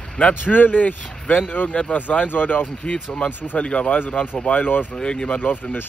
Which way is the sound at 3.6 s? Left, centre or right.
Left.